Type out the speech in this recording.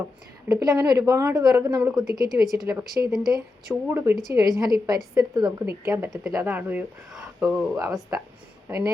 അടുപ്പിലങ്ങനെ ഒരുപാട് വിറക് നമ്മൾ കുത്തിക്കയറ്റി വെച്ചിട്ടില്ല. പക്ഷേ ഇതിന്റെ ചൂട് പിടിച്ചു കഴിഞ്ഞാൽ ഈ പരിസരത്ത് നമുക്ക് നിൽക്കാൻ പറ്റത്തില്ല. അതാണൊരു അവസ്ഥ. പിന്നെ.